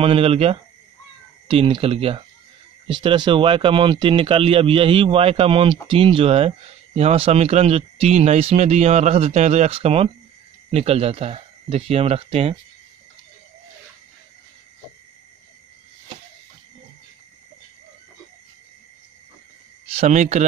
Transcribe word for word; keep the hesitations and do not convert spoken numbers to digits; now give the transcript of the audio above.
मान निकल गया तीन निकल गया। इस तरह से y का मान तीन निकाल लिया। अब यही y का मान तीन जो है, यहाँ समीकरण जो तीन है इसमें यदि यहाँ रख देते हैं तो x का मान निकल जाता है। देखिए हम रखते हैं समीकरण।